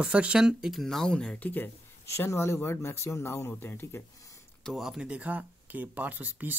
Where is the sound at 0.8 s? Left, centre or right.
Centre.